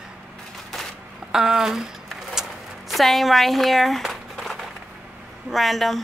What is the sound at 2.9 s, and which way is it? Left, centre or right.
A woman's voice, centre.